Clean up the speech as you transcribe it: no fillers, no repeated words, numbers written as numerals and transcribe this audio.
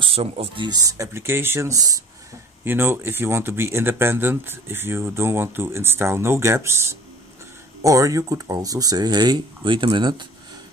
Some of these applications, you know, if you want to be independent, if you don't want to install NoGApps, or you could also say, hey, wait a minute,